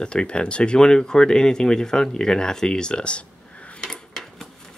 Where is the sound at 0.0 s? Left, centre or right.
Left.